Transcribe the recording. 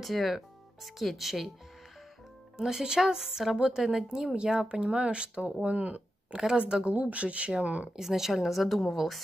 Скетчей. Но сейчас, работая над ним, я понимаю, что он гораздо глубже, чем изначально задумывался.